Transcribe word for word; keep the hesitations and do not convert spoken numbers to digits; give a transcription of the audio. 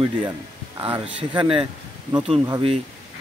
Comedian. আর সেখানে নতুন ভাবি।